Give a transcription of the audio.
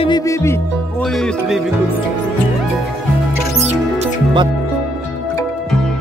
Baby, baby. Oh, yes, baby. Good. But.